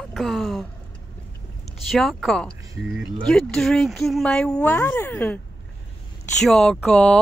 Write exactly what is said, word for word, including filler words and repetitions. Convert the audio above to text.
Choco. Choco. You're drinking my water. Choco.